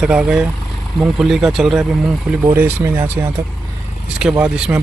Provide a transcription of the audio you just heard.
तक आ गए। मूंगफली का चल रहा है अभी, मूंगफली बोरे इसमें यहाँ से यहाँ तक। इसके बाद इसमें।